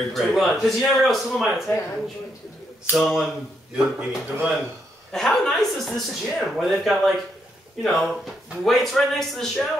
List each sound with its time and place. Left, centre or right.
0.1 s a man's voice: centre
2.9 s a man's voice: centre
5.1 s a man's voice: centre